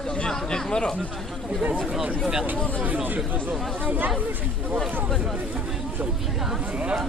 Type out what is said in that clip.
Дід Мороз.